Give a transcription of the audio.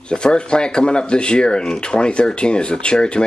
The first plant coming up this year in 2013 is the cherry tomato.